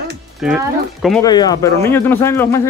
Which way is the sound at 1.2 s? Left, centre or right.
Centre.